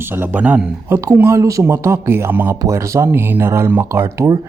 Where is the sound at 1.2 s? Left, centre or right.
Right.